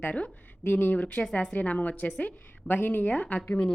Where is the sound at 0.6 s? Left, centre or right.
Left.